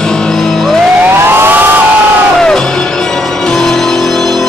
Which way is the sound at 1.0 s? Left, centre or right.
Right.